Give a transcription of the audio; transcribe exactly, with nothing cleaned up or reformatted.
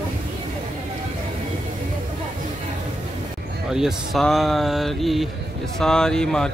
और ये सारी ये सारी मार्केट।